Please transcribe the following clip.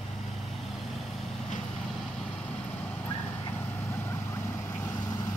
(no speech)